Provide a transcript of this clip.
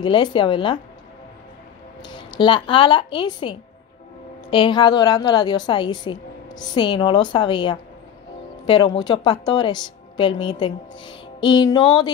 Iglesia, ¿verdad? La ala Isis es adorando a la diosa Isis, si no lo sabía. Pero muchos pastores permiten. Y no.